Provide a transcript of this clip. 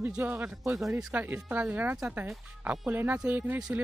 जो अगर कोई घड़ी इसका इस प्रकार लेना चाहता है, आपको लेना चाहिए कि नहीं, इसलिए।